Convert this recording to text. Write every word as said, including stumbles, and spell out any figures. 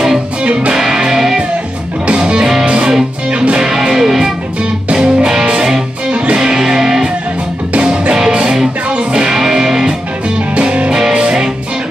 Your body, your mouth. Shake, lady, that walk down south. Shake.